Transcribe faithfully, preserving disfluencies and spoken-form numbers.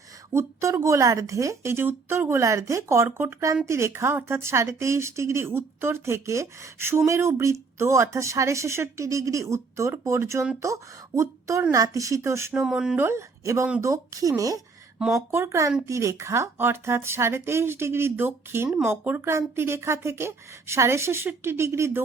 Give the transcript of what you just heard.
উত্তর গোলার্ধে, এই যে উত্তর গোলার্ধে কর্কটক্রান্তি রেখা অর্থাৎ সাড়ে তেইশ ডিগ্রি উত্তর থেকে সুমেরু বৃত্ত অর্থাৎ সাড়ে ছেষট্টি ডিগ্রি উত্তর পর্যন্ত উত্তর নাতিশীতোষ্ণ মণ্ডল এবং দক্ষিণে মকরক্রান্তি রেখা অর্থাৎ সাড়ে তেইশ ডিগ্রি দক্ষিণ মকরক্রান্তি রেখা থেকে সাড়ে ছেষট্টি ডিগ্রি।